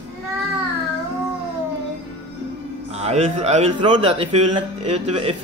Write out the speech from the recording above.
No. I will throw that if you will not if.